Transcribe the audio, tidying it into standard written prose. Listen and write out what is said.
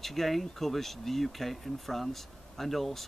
Which again covers the UK and France, and also